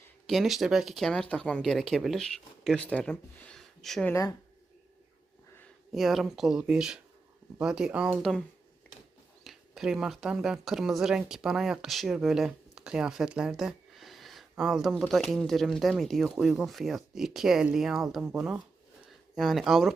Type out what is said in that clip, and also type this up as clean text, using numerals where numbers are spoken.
Geniştir, belki kemer takmam gerekebilir. Gösteririm. Şöyle yarım kol bir body aldım. Primark'tan. Ben kırmızı renk bana yakışıyor böyle kıyafetlerde. Aldım. Bu da indirimde miydi? Yok, uygun fiyat. 2.50'ye aldım bunu. Yani Avrupa.